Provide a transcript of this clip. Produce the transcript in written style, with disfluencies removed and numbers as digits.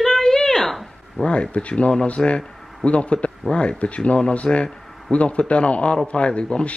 I am. Right, but you know what I'm saying? We're going to put that right, but you know what I'm saying? We're going to put that on autopilot.